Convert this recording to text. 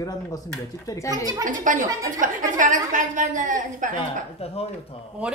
라는 것은 몇 집짜리? 한 집 반이요. 한 집 반, 한 집 반, 한 집 반, 한 집 반, 한 집 반, 한 집 반. 자, 일단 서원이부터.